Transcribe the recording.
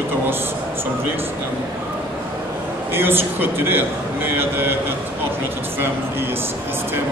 Av oss som pris en EOS 70D med ett 1835 IST.